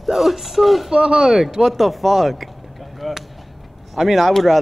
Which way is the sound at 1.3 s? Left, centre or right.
Centre.